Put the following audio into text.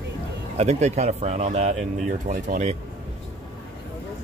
I think they kind of frown on that in the year 2020.